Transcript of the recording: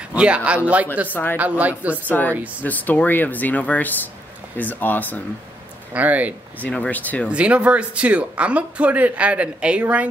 Yeah, I like the side. I like the stories. The story of Xenoverse is awesome. All right. Xenoverse 2. Xenoverse 2. I'm going to put it at an A rank.